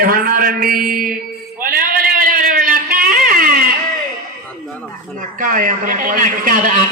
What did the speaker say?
ఏమన్నారండి? ఒలే ఒలే ఒలే ఒలే ఒలే అక్క. అక్క ఎంత? అక్క కాదు.